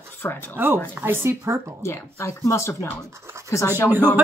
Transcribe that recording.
Fragile. Oh, I see purple. Yeah, I must have known because I don't